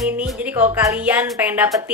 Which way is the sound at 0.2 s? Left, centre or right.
Centre.